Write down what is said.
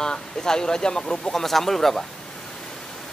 Sayur aja sama kerupuk sama sambal berapa?